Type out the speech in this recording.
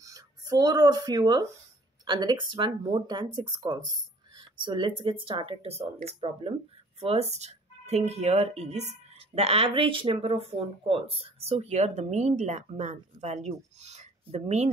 4 or fewer, and the next one more than 6 calls. So let's get started to solve this problem. First thing here is the average number of phone calls. So here the mean value, the mean